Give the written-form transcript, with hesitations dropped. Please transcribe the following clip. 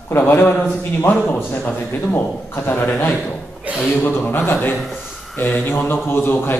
これは我々の責任もあるかもしれませんけれども、語られないということの中で、日本の構造改